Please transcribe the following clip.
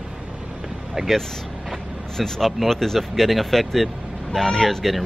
I guess since up north is getting affected, down here is getting